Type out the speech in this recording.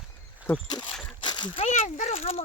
અહીંયા દરો.